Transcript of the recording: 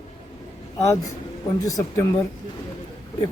आज 25 सप्टेंबर.